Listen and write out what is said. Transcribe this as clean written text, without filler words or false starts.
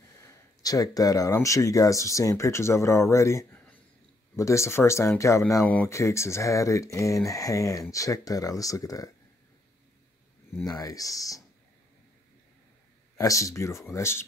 Check that out. I'm sure you guys have seen pictures of it already, but this is the first time Calvin 911 Kicks has had it in hand. Check that out. Let's look at that. Nice. That's just beautiful. That's just